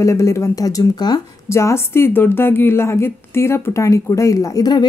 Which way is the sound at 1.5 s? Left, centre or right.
Left.